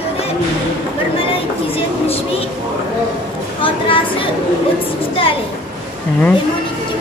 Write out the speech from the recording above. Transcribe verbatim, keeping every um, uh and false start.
Bir million ikki yuz yetmish ming, xotirasi o'ttiz ikkitalik. M o'n ikki.